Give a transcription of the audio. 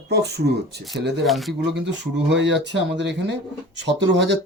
Approx শুরু হচ্ছে। ছেলেদের আংটিগুলো কিন্তু শুরু হয়ে যাচ্ছে আমাদের এখানে 17,000।